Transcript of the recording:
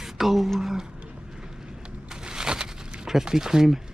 Score! Krispy Kreme.